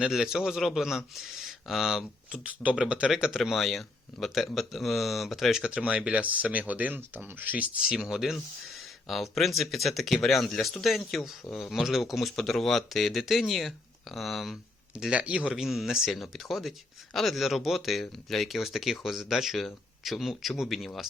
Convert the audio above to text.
Не для цього зроблена. Тут добре батарейка тримає, батареєчка тримає біля 7 годин, там 6-7 годин. В принципі, це такий варіант для студентів, можливо, комусь подарувати дитині. Для ігор він не сильно підходить, але для роботи, для якихось таких задач, чому б і ні, власне.